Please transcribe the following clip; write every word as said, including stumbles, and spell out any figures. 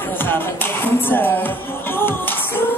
Cause I'ma get them.